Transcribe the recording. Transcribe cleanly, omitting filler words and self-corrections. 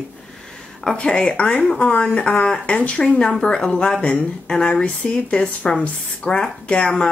Okay, I'm on entry number 11, and I received this from Scrapgama